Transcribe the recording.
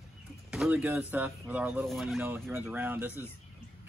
Really good stuff with our little one. You know, he runs around. This is